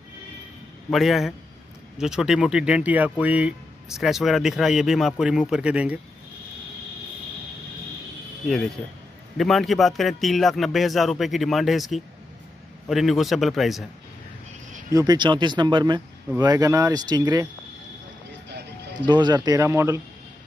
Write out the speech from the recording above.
बढ़िया है। जो छोटी मोटी डेंट या कोई स्क्रैच वगैरह दिख रहा है, ये भी हम आपको रिमूव करके देंगे। ये देखिए, डिमांड की बात करें 3,90,000 रुपये की डिमांड है इसकी और ये निगोशिएबल प्राइस है। यूपी 34 नंबर में Wagon R stingray 2013 model.